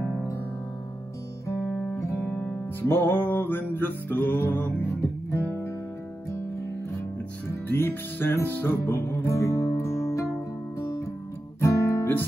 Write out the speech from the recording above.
It's more than just a longing. It's a deep sense of belonging. It's